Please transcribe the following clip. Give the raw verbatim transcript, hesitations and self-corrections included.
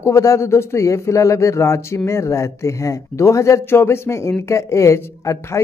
आपको बता दूं दोस्तों, ये फिलहाल अभी रांची में रहते हैं। दो हज़ार चौबीस में इनका एज अट्ठाईस।